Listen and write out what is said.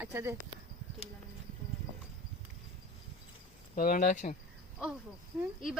আচ্ছা দে। Roll and action. ওহো।